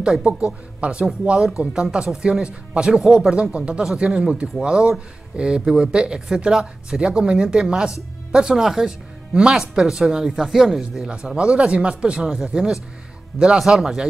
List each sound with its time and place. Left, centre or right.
0.0 s speech: centre
11.1 s speech: centre